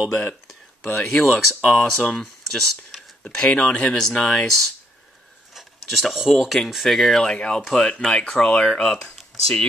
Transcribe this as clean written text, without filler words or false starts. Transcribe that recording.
Bit, but he looks awesome. Just the paint on him is nice. Just a hulking figure. Like, I'll put Nightcrawler up. See, you